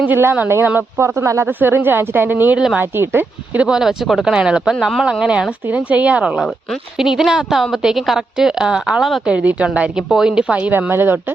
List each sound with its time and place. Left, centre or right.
0.0 s speech: right
1.5 s speech: right
3.7 s speech: centre
4.7 s a woman's voice: centre
5.6 s a woman's voice: right; by 9.2 s centre
9.2 s speech: centre
10.1 s speech: centre; by 11.2 s right